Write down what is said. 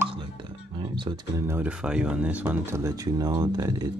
Select that. All right, so it's going to notify you on this one to let you know that it